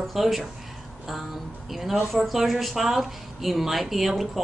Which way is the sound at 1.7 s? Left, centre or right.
Centre.